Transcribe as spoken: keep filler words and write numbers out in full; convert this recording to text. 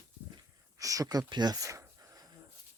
Що капець.